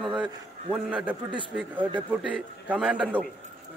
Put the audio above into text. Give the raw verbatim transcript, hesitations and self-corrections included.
മുൻ deputy speaker deputy കമാൻഡന്റും.